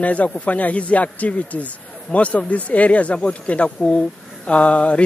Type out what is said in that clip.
Tunaweza kufanya hizi activities most of these areas ambao tukienda ku